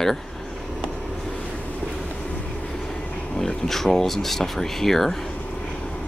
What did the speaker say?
All your controls and stuff are here.